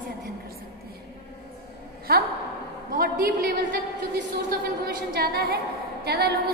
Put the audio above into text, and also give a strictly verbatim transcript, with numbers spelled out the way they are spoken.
से अध्ययन कर सकते हैं। हम बहुत डीप लेवल तक, क्योंकि source of information ज़्यादा है, ज़्यादा लोगों।